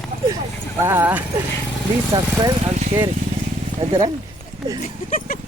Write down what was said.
Please subscribe and share, అంతేనా?